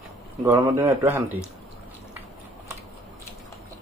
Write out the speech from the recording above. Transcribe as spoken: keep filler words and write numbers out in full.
গৰমৰ দিনত এইটোৱে শান্তি।